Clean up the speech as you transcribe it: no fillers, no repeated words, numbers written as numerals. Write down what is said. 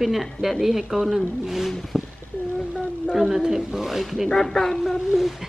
ពីអ្នក Daddy ហើយកូនហ្នឹងថ្ងៃនេះ On the table ឲ្យ clean up. Bye bye, mommy.